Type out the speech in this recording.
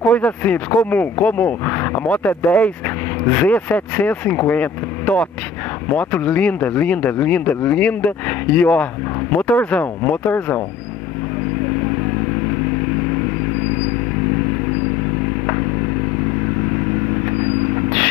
Coisa simples, comum, comum. A moto é 10 Z750, top. Moto linda, linda, linda, linda. E ó, motorzão, motorzão.